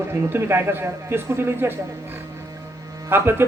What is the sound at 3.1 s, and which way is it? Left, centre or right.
Speech, right.